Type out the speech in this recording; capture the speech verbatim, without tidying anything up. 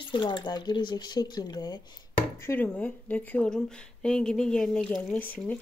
Su bardağı gelecek şekilde kürümü döküyorum. Renginin yerine gelmesini.